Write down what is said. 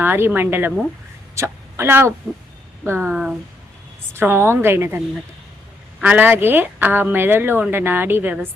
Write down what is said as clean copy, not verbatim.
నాడీ మండలము చాలా స్ట్రాంగ్ అయినదన్నమాట. అలాగే ఆ మెదడులో ఉండే నాడీ వ్యవస్థ.